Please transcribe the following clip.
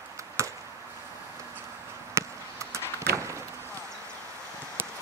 (no speech)